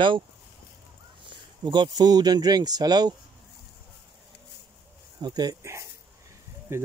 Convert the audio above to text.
Hello? We've got food and drinks. Hello? Okay.